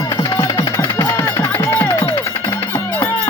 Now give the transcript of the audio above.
ஐயோ, தாயே.